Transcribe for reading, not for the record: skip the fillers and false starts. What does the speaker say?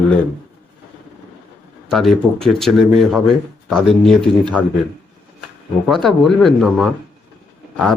তার এ পক্ষের ছেলে মেয়ে হবে, তাদের নিয়ে তিনি থাকবেন। ও কথা বলবেন না মা।